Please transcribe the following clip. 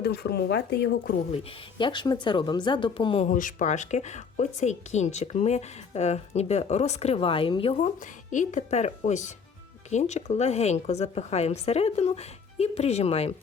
Будемо формувати його круглий. Як ж ми це робимо? За допомогою шпажки, оцей кінчик ми ніби розкриваємо його, і тепер ось кінчик легенько запихаємо всередину і прижимаємо.